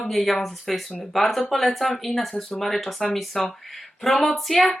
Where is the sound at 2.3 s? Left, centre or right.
Centre.